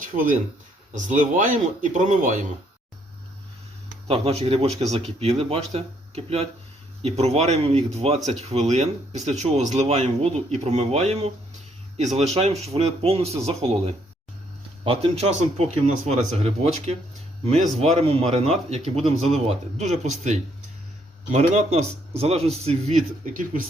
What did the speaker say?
Хвилин. Зливаємо і промиваємо. Так, наші грибочки закипіли, бачите, киплять. І проварюємо їх 20 хвилин, після чого зливаємо воду і промиваємо, і залишаємо, щоб вони повністю захололи. А тим часом, поки в нас варяться грибочки, ми зваримо маринад, який будемо заливати. Дуже простий. Маринад у нас в залежності від кількості.